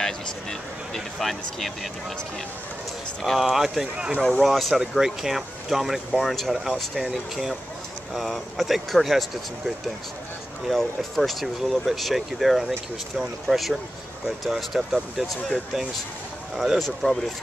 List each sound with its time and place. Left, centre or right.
0.0 s speech: centre
3.2 s speech: centre
3.9 s speech: right
4.4 s speech: centre
4.7 s speech: centre
10.7 s speech: centre
16.5 s speech: centre